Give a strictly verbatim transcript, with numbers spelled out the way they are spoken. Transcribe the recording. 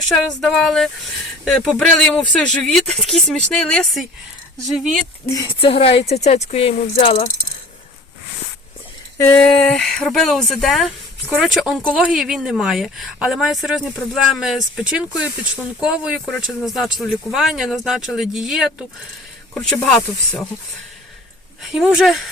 Ще раз здавали, е, побрили йому все живіт, такий смішний лисий живіт. Це грається, цяцьку я йому взяла. Е, робила У З Д. Коротше, онкології він не має, але має серйозні проблеми з печінкою, підшлунковою. Коротше, назначили лікування, назначили дієту. Коротше, багато всього. Йому вже.